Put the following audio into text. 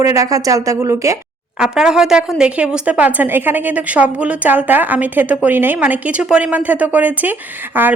করে রাখা চালতাগুলোকে। আপনারা হয়তো এখন দেখে বুঝতে পারছেন এখানে কিন্তু সবগুলো চালতা আমি থেতো করি নাই, মানে কিছু পরিমাণ থেতো করেছি আর